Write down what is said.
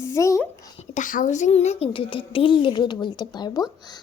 এটা হাউজিং না, কিন্তু এটা দিল্লি রোড বলতে পারবো।